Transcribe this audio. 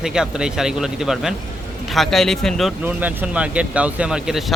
থেকে আপনারা এই শাড়িগুলো নিতে পারবেন। Dhaka Elephant Road, Noor Mansion Market, Gausia মার্কেটের।